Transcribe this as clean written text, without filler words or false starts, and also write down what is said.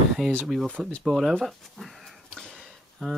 is we will flip this board over.